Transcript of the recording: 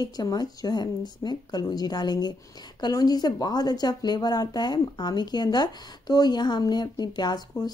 1 चम्मच जो है इसमें कलौंजी डालेंगे। कलौंजी से बहुत अच्छा फ्लेवर आता है आमी के अंदर। तो यहाँ हमने अपनी प्याज को